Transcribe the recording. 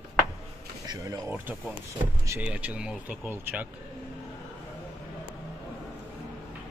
Şöyle orta konsol şeyi açalım, orta kolçak.